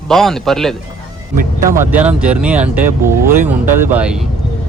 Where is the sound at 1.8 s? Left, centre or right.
Centre.